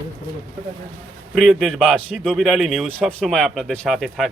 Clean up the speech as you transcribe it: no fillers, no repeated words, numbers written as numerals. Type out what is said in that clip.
প্রিয় দেশবাসী, দবির আলী নিউজ সবসময় আপনাদের সাথে থাকে।